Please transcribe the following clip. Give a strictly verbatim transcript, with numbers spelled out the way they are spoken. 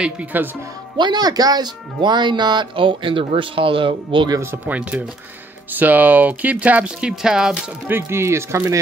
Because why not, guys? Why not? Oh, and the reverse holo will give us a point too. So keep tabs, keep tabs. Big D is coming in.